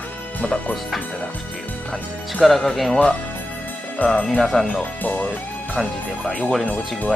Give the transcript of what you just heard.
またこすっていただくという感じで、力加減は皆さんの感じというか汚れの落ち具合。